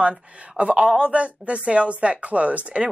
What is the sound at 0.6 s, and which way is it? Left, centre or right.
Speech, right.